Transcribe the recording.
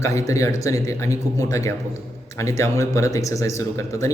काहीतरी अडचण येते आणि खूप मोठा गॅप होतो आणि त्यामुळे परत एक्सरसाइज सुरू करतात. आणि.